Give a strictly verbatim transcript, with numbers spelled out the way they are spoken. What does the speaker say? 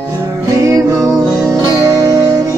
The rainbow.